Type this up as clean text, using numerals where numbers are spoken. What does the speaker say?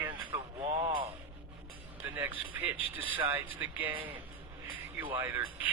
Against the wall. The next pitch decides the game. You either